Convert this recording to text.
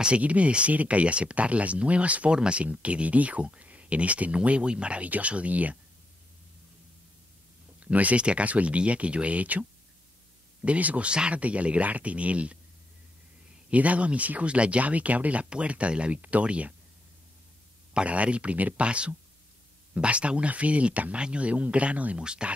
A seguirme de cerca y aceptar las nuevas formas en que dirijo en este nuevo y maravilloso día. ¿No es este acaso el día que yo he hecho? Debes gozarte y alegrarte en él. He dado a mis hijos la llave que abre la puerta de la victoria. Para dar el primer paso, basta una fe del tamaño de un grano de mostaza.